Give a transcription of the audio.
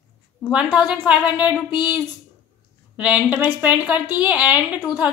1500 rupees rent में spend करती है एंड